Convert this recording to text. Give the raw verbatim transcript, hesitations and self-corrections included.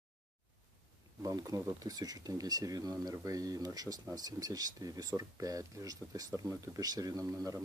Банкнота тысячу тенге, серийный номер вэ и ноль шестнадцать семьдесят четыре сорок пять, лежит этой стороной, то бишь серийным номером.